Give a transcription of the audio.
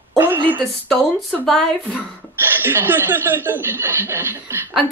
Only the stones survive.